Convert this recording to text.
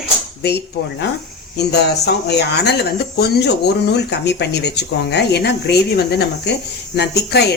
Wait போடலாம். இந்த அனல் வந்து கொஞ்சம் ஒரு நூல் கம்மி பண்ணி வச்சுக்கோங்க. ஏன்னா கிரேவி வந்து நமக்கு நான் திக்காக.